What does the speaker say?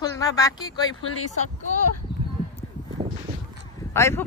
फुल्न बाँकी, कोही फुलिसक्यो है।